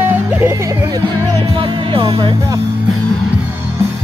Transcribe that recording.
He really fucked me over.